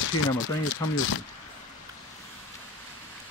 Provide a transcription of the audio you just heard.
Çiğnemeden yutamıyorsun.